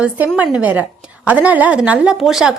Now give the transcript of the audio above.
செம்மண் வேற, அதனால அது நல்லா போஷாக்கு.